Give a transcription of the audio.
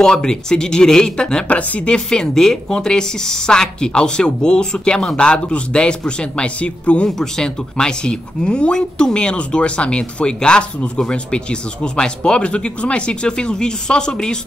Pobre ser de direita, né, para se defender contra esse saque ao seu bolso que é mandado para os 10% mais ricos, para o 1% mais rico. Muito menos do orçamento foi gasto nos governos petistas com os mais pobres do que com os mais ricos. Eu fiz um vídeo só sobre isso.